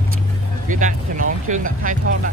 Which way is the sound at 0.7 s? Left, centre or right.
Right.